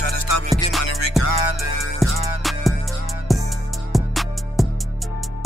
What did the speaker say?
Try to stop and get money regardless.